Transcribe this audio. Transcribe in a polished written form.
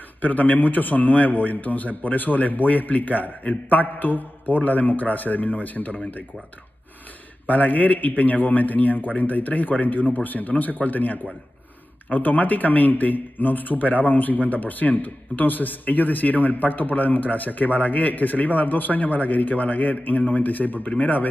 Pero también muchos son nuevos y entonces por eso les voy a explicar el Pacto por la Democracia de 1994. Balaguer y Peña Gómez tenían 43 y 41%, no sé cuál tenía cuál. Automáticamente no superaban un 50%. Entonces ellos decidieron el Pacto por la Democracia, que Balaguer, que se le iba a dar 2 años a Balaguer y que Balaguer en el 96 por primera vez